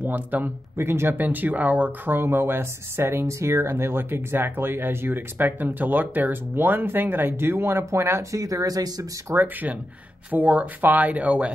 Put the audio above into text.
Want them. We can jump into our Chrome OS settings here, and they look exactly as you would expect them to look. There's one thing that I do want to point out to you. There is a subscription for FydeOS.